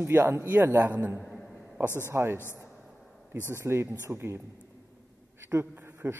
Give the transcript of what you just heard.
Wir an ihr lernen, was es heißt, dieses Leben zu geben. Stück für